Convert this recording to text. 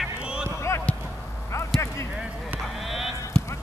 Wel, Jackie.